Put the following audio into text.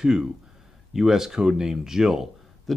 II, U.S. codename Jill. The